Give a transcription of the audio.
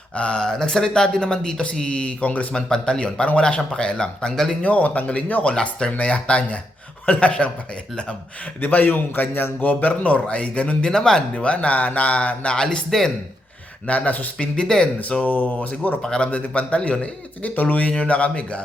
Nagsalita din naman dito si Congressman Pantaleon, parang wala siyang pakialam. Tanggalin niyo ako, tanggalin niyo ako, last term na yata niya. Wala siyang pakialam. 'Di ba yung kanyang governor ay ganun din naman, 'di ba? Naalis din. Nasuspindi din. So siguro pakiramdam ni Pantaleon, eh sige, tuluyin niyo na kami.